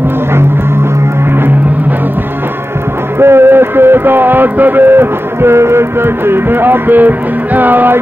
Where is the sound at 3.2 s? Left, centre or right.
Right.